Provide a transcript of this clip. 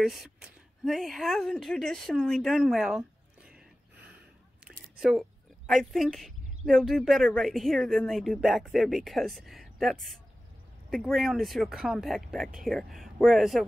They haven't traditionally done well. So I think they'll do better right here than they do back there because the ground is real compact back here, whereas